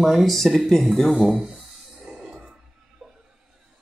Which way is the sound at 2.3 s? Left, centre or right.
Centre.